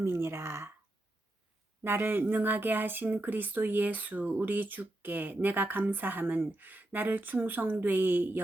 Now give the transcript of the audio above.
이니라. 나를 능하게 하신 그리스도 예수 우리 주께 내가 감사함은 나를 충성되이.